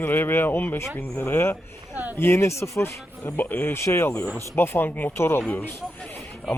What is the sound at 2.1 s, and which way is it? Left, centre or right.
Speech, left.